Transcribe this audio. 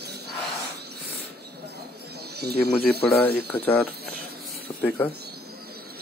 ये मुझे पड़ा 1000 रुपये का।